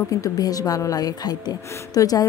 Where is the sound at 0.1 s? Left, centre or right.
Left.